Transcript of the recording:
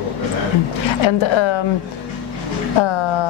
And